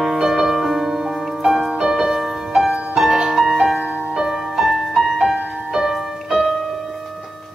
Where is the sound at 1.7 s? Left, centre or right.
Centre.